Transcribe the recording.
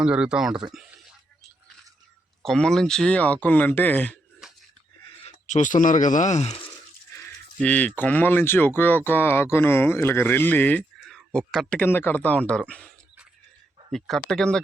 జరుగుతూ ఉంటుంది. కొమ్మల నుంచి ఆకులు అంటే చూస్తున్నారు కదా, ఈ కొమ్మల నుంచి ఒకే ఒక్క ఆకును ఇలాగ రెల్లి ఒక కట్ట కింద కడతా ఉంటారు. ఈ కట్ట కింద.